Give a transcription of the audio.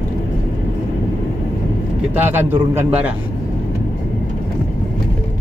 Kita akan turunkan barang.